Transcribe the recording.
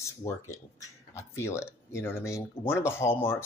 Working. I feel it. You know what I mean? One of the hallmarks.